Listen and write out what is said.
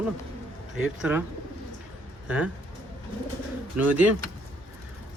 Oğlum. Ayıptır ha. He? Nudim.